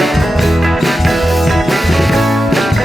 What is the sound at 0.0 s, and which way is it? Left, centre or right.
Music, centre.